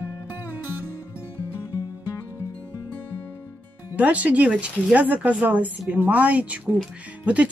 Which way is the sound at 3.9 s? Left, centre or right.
Right.